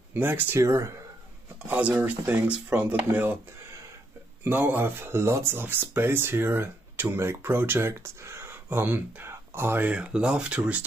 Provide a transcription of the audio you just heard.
Next here, other things from that mill. Now I've lots of space here to make projects. I love to restore.